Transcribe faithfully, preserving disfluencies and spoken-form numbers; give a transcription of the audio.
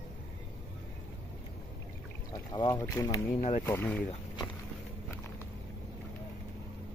Acá abajo está una mina de comida.